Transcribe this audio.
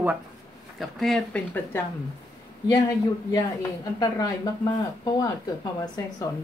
วจ กับแพทย์เป็นประจำ อย่าหยุดยาเองอันตรายมากๆ เพราะว่าเกิดภาวะแทรกซ้อน